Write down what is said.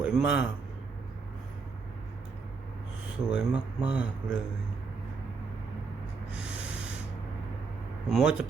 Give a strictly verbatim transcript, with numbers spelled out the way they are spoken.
วยมาก สวยมาก ๆ เลย ผมว่าจะ